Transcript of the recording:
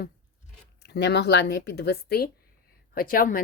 Не могла не підвести, хоча в мене.